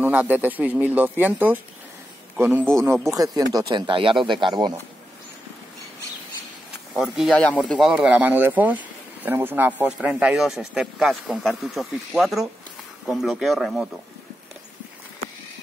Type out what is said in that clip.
Una DT Swiss 1200 con unos bujes 180 y aros de carbono. Horquilla y amortiguador de la mano de Fox. Tenemos una Fox 32 Step Cash con cartucho Fit 4 con bloqueo remoto.